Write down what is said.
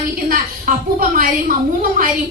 വാങ്ങിക്കുന്ന അപ്പൂപ്പന്മാരെയും അമ്മൂമ്മമാരെയും.